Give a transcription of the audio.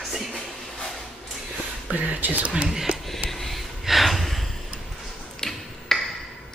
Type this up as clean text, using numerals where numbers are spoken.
But I just wanted to.